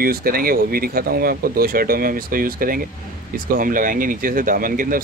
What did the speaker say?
Use करेंगे वो भी दिखाता हूँ मैं आपको। दो शर्टों में हम इसको यूज़ करेंगे। इसको हम लगाएंगे नीचे से दामन के अंदर।